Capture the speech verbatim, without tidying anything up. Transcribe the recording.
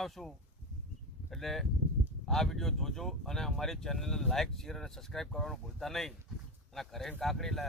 બનાવશું, એટલે આ વિડીયો જોજો અને અમારી ચેનલને લાઇક, શેર અને સબસ્ક્રાઈબ કરવાનું ભૂલતા નહીં. અને ઘરે કાકડી.